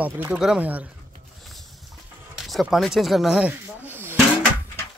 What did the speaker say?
बाप रे, तो गर्म है यार, इसका पानी चेंज करना है।